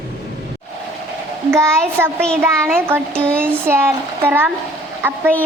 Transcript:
Guys, അപ്പൊ ഇതാണ് കൊട്ടിയൂർ ക്ഷേത്രം. അപ്പൊ.